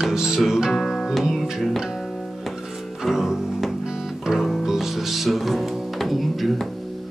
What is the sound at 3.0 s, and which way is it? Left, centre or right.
Music, centre.